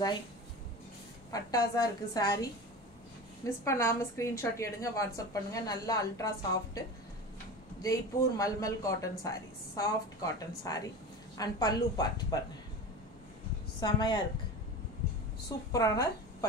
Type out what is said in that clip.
Design பட்டாஸாக இருக்குது sari. Miss பண்ணாமல் screenshot எடுங்க, வாட்ஸ்அப் பண்ணுங்கள். நல்லா ultra soft Jaipur mulmul cotton saree, soft cotton saree. And pallu part பாருங்க, செமையாக இருக்குது. சூப்பரான.